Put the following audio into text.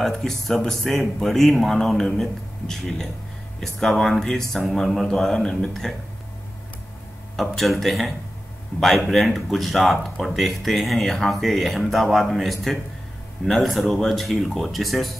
भारत की सबसे बड़ी मानव निर्मित झील है। इसका बांध भी संगमरमर द्वारा निर्मित है। अब चलते हैं वाइब्रेंट गुजरात और देखते हैं यहाँ के अहमदाबाद में स्थित नल सरोवर झील को, जिसे